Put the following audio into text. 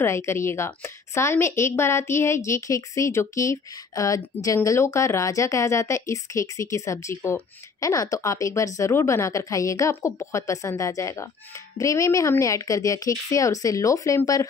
Try करिएगा। साल में एक बार आती है ये खेकसी, जो कि जंगलों का राजा कहा जाता है इस खेकसी की सब्जी को, है ना। तो आप एक बार ज़रूर बनाकर खाइएगा, आपको बहुत पसंद आ जाएगा। ग्रेवी में हमने ऐड कर दिया खेकसी और उसे लो फ्लेम पर।